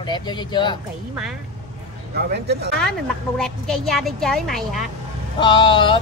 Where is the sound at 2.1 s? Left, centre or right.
Right.